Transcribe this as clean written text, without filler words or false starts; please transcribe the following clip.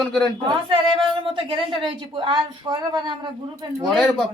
হ্যাঁ স্যার, এবারের মতো গ্যারেন্টি রয়েছে, আর পরের বার আমরা গ্রুপে পরের।